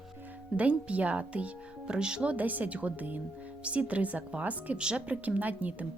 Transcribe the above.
День п'ятий. Пройшло 10 годин. Всі три закваски вже при кімнатній температурі.